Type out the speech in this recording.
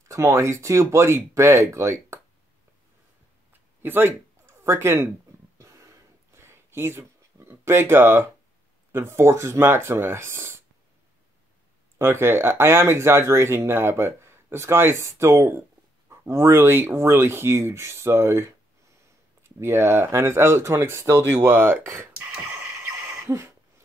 Come on, he's too bloody big. Like, he's like freaking... He's bigger than Fortress Maximus. Okay, I am exaggerating now, but this guy is still really, really huge, so... Yeah, and his electronics still do work.